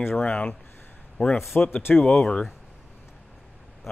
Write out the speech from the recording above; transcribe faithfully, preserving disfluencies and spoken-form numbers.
Around. We're gonna flip the tube over.